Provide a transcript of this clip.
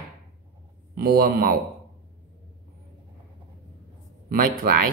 Mua 1 mét vải.